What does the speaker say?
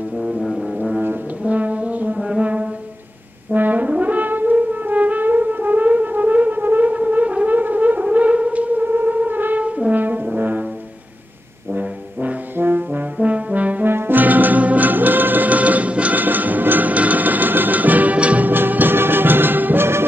(no speech)